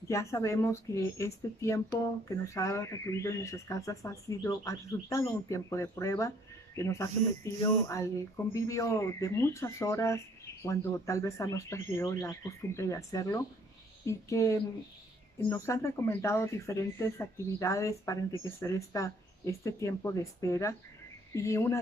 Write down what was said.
Ya sabemos que este tiempo que nos ha recluido en nuestras casas ha resultado un tiempo de prueba que nos ha sometido al convivio de muchas horas cuando tal vez hemos perdido la costumbre de hacerlo y que nos han recomendado diferentes actividades para enriquecer este tiempo de espera, y una